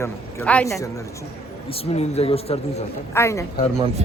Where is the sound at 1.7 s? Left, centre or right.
Centre.